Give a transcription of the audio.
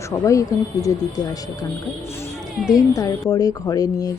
সবাই এখানে পুজো দিতে আসে এখানকার। দেন তারপরে ঘরে নিয়ে।